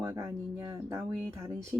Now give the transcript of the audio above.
아니냐. 나 외에 다른 신.